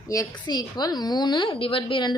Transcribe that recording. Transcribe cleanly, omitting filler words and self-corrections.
X equal 3 divide by 2.